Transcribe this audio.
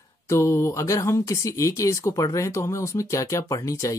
तो अगर हम किसी एक एज को पढ़ रहे हैं तो हमें उसमें क्या क्या पढ़नी चाहिए।